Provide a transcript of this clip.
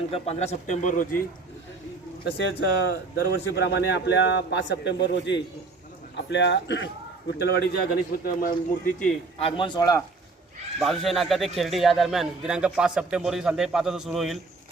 दिनांक 15 सप्टेंबर रोजी, तसेच दरवर्षीप्रमाणे आपल्या 5 सप्टेंबर रोजी आपल्या विठ्ठलवाडीच्या गणेश मूर्तीची आगमन सोहळा बालुशाही नाका ते खेरडी या दरम्यान दिनांक 5 सप्टेंबर रोजी संध्याकाळी 5 वाजता सुरू होईल.